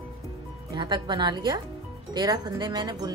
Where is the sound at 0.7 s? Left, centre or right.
Centre.